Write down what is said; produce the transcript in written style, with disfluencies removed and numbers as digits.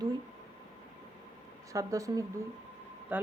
7.2। তাহলে।